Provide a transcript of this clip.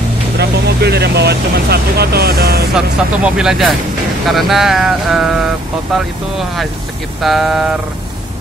Berapa mobil dari yang bawa? Cuma satu atau ada? Satu mobil aja, karena total itu sekitar